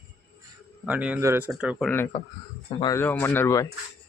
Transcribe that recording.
આની અંદર શટર ખોલી નાખ્યા. અમારે જો મનહરભાઈ.